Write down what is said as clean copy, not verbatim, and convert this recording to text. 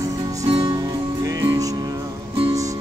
Some patience.